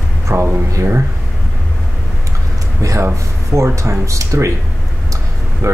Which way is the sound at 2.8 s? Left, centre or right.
Right.